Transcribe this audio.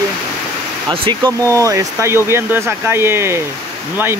Así como está lloviendo esa calle, no hay